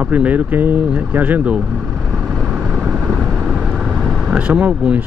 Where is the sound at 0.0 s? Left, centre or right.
Centre.